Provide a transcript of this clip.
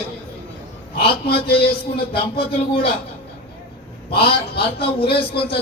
ఆత్మహత్య చేసుకున్న దంపతులు కూడా భర్త ఉరేసుకొని.